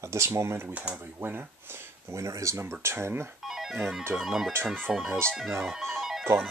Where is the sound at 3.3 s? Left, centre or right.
Centre.